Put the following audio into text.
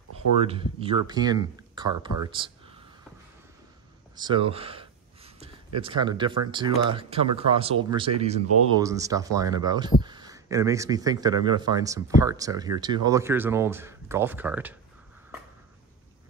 Hoard European car parts. So it's kind of different to come across old Mercedes and Volvos and stuff lying about. And it makes me think that I'm going to find some parts out here too. Oh, look, here's an old golf cart.